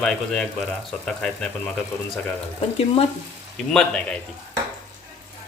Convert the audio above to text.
बायकोचा एक बरा, स्वतः खायत नाही पण माका करून सगळा घालता. पण किंमत किंमत नाही काय ती.